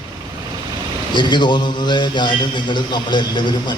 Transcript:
എനിക്ക് തോന്നുന്നത് ഞാനും നിങ്ങളും നമ്മളെല്ലാവരും.